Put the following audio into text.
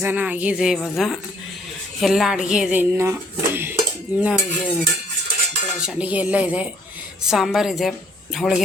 ಜನ ಆಗಿದೆ ಇವಾಗ. ಎಲ್ಲ ಅಡುಗೆ ಇದೆ. ಇನ್ನೂ ಇದೆ, ಹಪ್ಪಳ, ಸಂಡಿಗೆ ಎಲ್ಲ ಇದೆ, ಸಾಂಬಾರಿದೆ, ಹೋಳಿಗೆ.